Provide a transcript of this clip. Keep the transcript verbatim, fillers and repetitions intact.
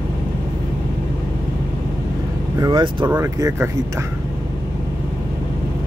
Me va a estorbar aquella cajita.